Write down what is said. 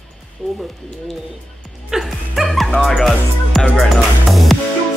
All the Alright guys, have a great night.